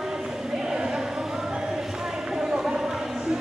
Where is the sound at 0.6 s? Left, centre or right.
Centre.